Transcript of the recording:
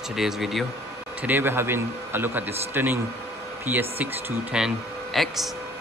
Today's video. Today we're having a look at this stunning PS6210X.